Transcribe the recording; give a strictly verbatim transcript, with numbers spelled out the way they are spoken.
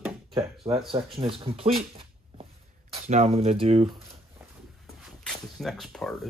Okay, so that section is complete. So now I'm gonna do this next part.